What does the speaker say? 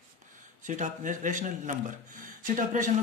Set of rational number. Set of rational.